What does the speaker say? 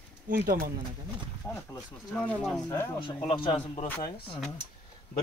O'ng tomondan ekan. Mana plastmassa. Mana. O'sha quloqchasini burasangiz.